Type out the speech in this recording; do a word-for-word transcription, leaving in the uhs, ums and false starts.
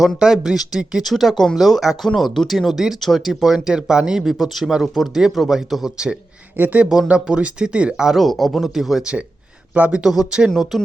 ঘন্টায় বৃষ্টি কিছুটা কমলেও এখনও দুটি নদীর ছয়টি পয়েন্টের পানি বিপদসীমার উপর দিয়ে প্রবাহিত হচ্ছে। এতে বন্যা পরিস্থিতির আরও অবনতি হয়েছে। প্লাবিত হচ্ছে নতুন।